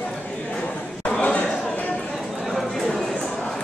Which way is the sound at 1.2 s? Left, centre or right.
Left.